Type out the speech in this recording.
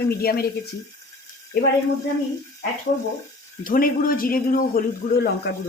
মিডিয়ামে রেখেছি। এবার এর মধ্যে আমি অ্যাড করব ধনে গুঁড়ো, জিরে গুঁড়ো, হলুদ গুঁড়ো, লঙ্কা গুঁড়ো।